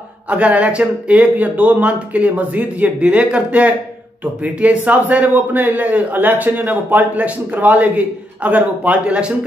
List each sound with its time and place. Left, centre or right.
0.3 s speech: right